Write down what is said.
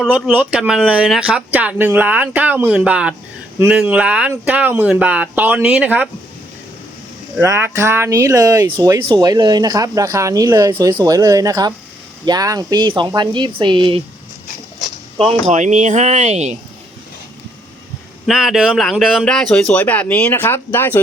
ลดกันมาเลยนะครับ จาก1,90,000 บาท1,90,000 บาทตอนนี้นะครับ ราคานี้เลยสวยๆเลยนะครับ ราคานี้เลยสวยๆเลยนะครับ ยางปี 2024 กล้องถอยมีให้ หน้าเดิมหลังเดิมได้สวยๆแบบนี้นะครับ ได้ส